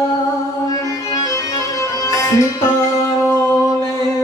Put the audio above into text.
सितारों ने।